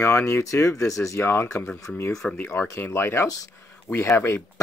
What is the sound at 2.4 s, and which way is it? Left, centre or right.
Speech, left.